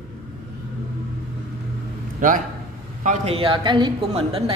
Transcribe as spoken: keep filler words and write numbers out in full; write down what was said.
Rồi, thôi thì cái clip của mình đến đây.